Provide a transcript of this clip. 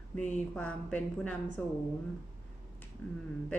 มีความเป็นผู้นำสูง เป็น